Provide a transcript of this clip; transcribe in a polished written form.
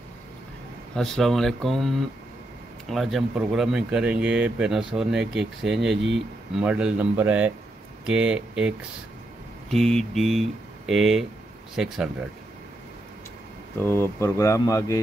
अस्सलाम वालेकुम। आज हम प्रोग्रामिंग करेंगे पैनासोनिक एक्सचेंज है जी, मॉडल नंबर है KXTDA600। तो प्रोग्राम आगे।